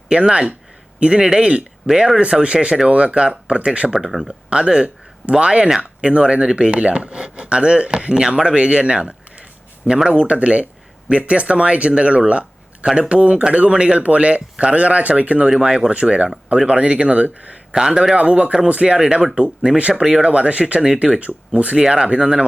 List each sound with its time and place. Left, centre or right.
0.1 s speech: right
3.9 s speech: centre
4.3 s speech: right
15.4 s speech: centre
17.7 s speech: centre
18.1 s speech: right
19.9 s speech: centre
20.3 s speech: right